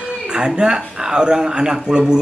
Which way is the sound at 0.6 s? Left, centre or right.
Centre.